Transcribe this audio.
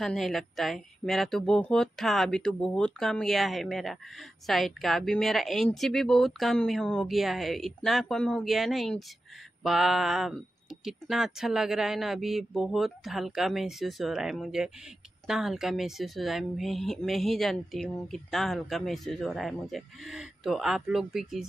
नहीं लगता है। मेरा तो बहुत था, अभी तो बहुत कम गया है मेरा साइड का। अभी मेरा इंच भी बहुत कम हो गया है, इतना कम हो गया है ना इंच, कितना अच्छा लग रहा है ना। अभी बहुत हल्का महसूस हो रहा है मुझे, कितना हल्का महसूस हो रहा है मैं ही जानती हूँ कितना हल्का महसूस हो रहा है मुझे। तो आप लोग भी कीजिए।